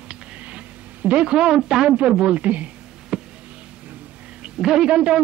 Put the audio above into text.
देखो, टाइम पर बोलते हैं, घड़ी घंटा।